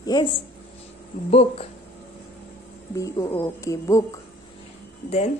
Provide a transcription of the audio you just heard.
Yes, book, B-O-O-K, book. Then